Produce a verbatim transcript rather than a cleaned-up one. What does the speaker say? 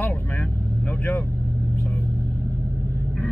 dollars, man. No joke. So.